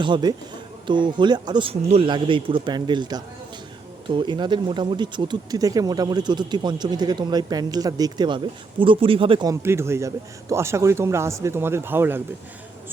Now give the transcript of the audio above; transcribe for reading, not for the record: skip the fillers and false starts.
হবে, তো হলে আরও সুন্দর লাগবে এই পুরো প্যান্ডেলটা। তো এনাদের মোটামুটি চতুর্থী থেকে, মোটামুটি চতুর্থী পঞ্চমী থেকে তোমরা এই প্যান্ডেলটা দেখতে পাবে, পুরোপুরিভাবে কমপ্লিট হয়ে যাবে। তো আশা করি তোমরা আসবে, তোমাদের ভালো লাগবে।